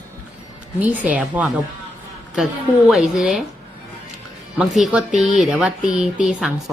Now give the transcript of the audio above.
มีแสพร้อม ก็ขู่ไว้ซื่อเด้ บางทีก็ตี แต่ว่าตีสั่งส